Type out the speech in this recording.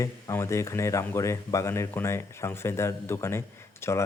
আমাদের এখানে রামগড়ে বাগানের কোনায় সাংসাইদার দোকানে চলা।